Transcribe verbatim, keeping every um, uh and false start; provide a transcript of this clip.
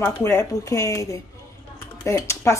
Uma colher porque... É,